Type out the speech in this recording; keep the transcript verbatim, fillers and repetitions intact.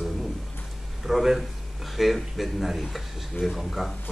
Del mundo. Robert G. Bednarik, se escribe con K.